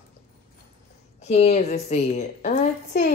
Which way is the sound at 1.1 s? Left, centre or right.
Centre.